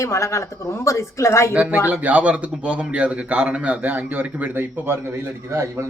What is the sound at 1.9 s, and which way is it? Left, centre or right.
A man's voice, right.